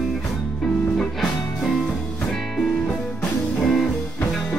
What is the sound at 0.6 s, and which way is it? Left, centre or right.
Music, centre.